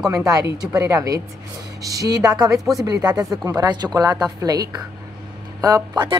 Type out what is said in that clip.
Comentarii ce părere aveți și dacă aveți posibilitatea să cumpărați ciocolata Flake, poate.